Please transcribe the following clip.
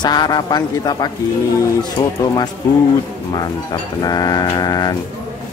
Sarapan kita pagi ini soto Mas Bud, mantap tenan.